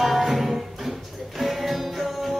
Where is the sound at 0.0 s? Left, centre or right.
Centre.